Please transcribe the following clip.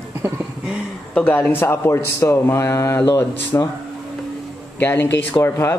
Ito galing sa Apports to, mga lods, no? Galing kay Scorp Hub.